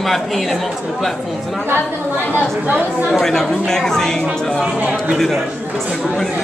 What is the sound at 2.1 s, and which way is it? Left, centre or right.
Speech, left.